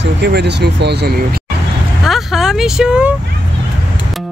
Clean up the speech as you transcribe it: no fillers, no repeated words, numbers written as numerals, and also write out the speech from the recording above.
Okay, where the snow falls on you. Aha, Mishu.